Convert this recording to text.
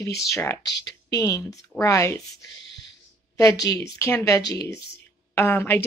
To be stretched. Beans, rice, veggies, canned veggies. I